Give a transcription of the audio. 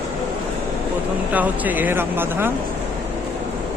প্রথমটা হচ্ছে এহরাম বাঁধা।